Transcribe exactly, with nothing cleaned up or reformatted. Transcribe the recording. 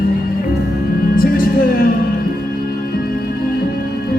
생일 축하해요.